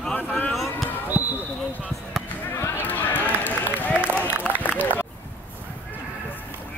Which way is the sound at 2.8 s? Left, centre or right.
Left.